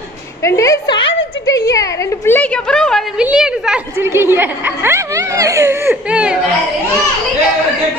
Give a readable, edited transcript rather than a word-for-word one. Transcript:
ரெண்டு பேரும் சாதிச்சுட்டீங்க. ரெண்டு பிள்ளைக்கு அப்புறம் ஒரு மில்லியன் சாதிச்சிருக்கீங்க.